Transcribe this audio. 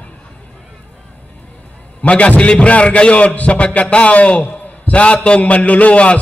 Magaselebrar gayod sa pagkatao sa atong manluluwas.